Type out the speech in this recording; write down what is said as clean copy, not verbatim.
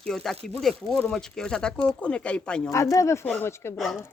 Отакі були формочки, ось такого коника і паньонка. А де ви формочки брали?